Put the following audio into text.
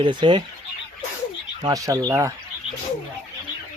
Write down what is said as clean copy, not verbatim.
বেড়েছে, মাশাল্লাহ।